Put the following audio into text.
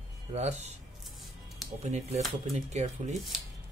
Rush. Open it, let's open it carefully.